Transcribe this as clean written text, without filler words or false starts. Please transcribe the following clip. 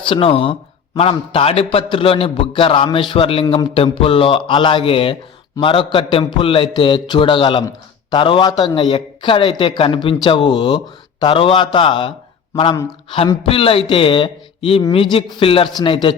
ను మనం తాడిపత్రిలోని బుగ్గ రామేశ్వరలింగం టెంపుల్లో అలాగే మరొక టెంపుల్ అయితే చూడగలం. తర్వాత ఇంకా ఎక్కడైతే కనిపించవు. తరువాత మనం హంపీలో అయితే ఈ మ్యూజిక్ పిల్లర్స్ని అయితే.